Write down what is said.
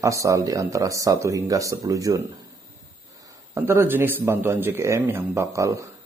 Asal di antara 1 hingga 10 Jun. Antara jenis bantuan JKM yang bakal